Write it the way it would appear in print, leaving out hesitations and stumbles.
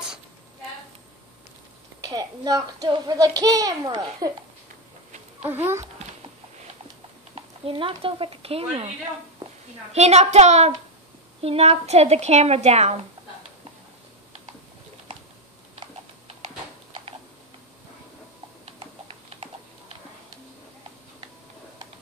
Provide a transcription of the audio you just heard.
Yes. Cat knocked over the camera. Uh-huh. You knocked over the camera. What did he do? He knocked the camera down.